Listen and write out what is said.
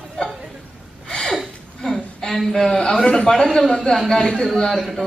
And அவரோட படங்கள் வந்து அங்காடி தெருவா இருக்கட்டும்.